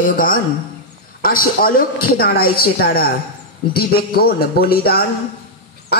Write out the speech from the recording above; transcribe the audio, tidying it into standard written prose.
গান, আসি অলক্ষ্যে দাঁড়াইছে তারা, দিবে কোন বলিদান।